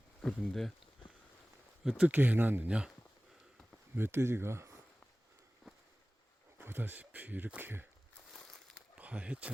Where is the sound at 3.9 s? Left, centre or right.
Right.